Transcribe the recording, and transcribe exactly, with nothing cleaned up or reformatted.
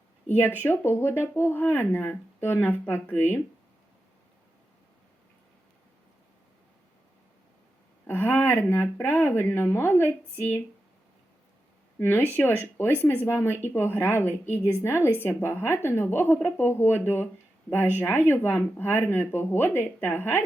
Якщо погода погана, то навпаки. Гарна, правильно, молодці. Ну що ж, ось ми з вами і пограли, і дізналися багато нового про погоду. Бажаю вам гарної погоди та гарного.